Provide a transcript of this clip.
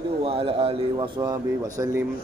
Wa ala alihi wa sahbihi wa sallim.